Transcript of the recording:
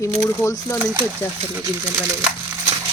ఈ 3 హోల్స్లో నుంచి వచ్చేస్తున్నాయి గింజలు భలేగా.